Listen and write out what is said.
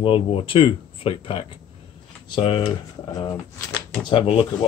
World War II Fleet Pack. So let's have a look at what